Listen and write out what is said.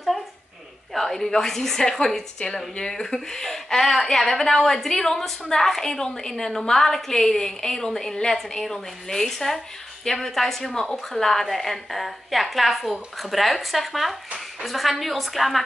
Uit? Ja, jullie wel, jullie zijn gewoon niet te chillen. Ja, we hebben nou drie rondes vandaag. Eén ronde in de normale kleding, één ronde in LED en één ronde in laser. Die hebben we thuis helemaal opgeladen en ja, klaar voor gebruik, zeg maar. Dus we gaan nu ons klaarmaken.